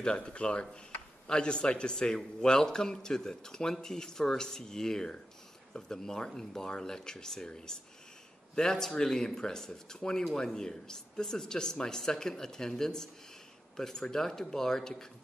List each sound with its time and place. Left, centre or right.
0.0 s a man's voice: centre